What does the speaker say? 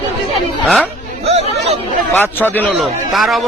হ্যাঁ, 5-6 দিন হলো। তার।